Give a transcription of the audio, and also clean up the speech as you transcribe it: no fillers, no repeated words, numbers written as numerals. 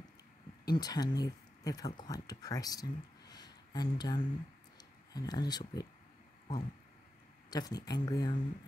Internally, they felt quite depressed and a little bit, well, definitely angry.